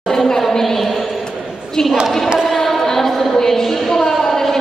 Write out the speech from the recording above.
Trnka Dominik. Činka připravená a nastupuje Šípková.